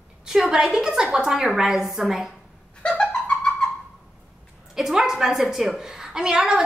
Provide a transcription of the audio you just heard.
True, but I think it's like what's on your resume. It's more expensive too. I mean, I don't know.